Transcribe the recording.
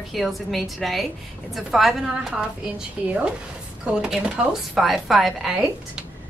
Heels with me today. It's a 5.5 inch heel called Impulse 558.